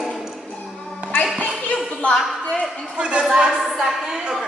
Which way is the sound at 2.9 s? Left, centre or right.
Centre.